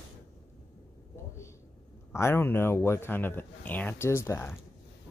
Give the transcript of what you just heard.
I don't know what kind of ant is that.